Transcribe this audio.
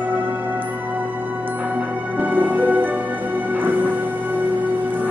(no speech)